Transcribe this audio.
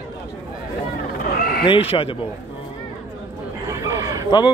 Nə işədir bu? Baba.